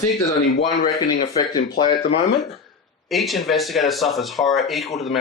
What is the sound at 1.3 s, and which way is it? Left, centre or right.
Speech, centre.